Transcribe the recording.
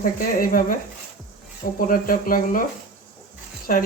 থেকে এইভাবে উপরের চকলাগুলো।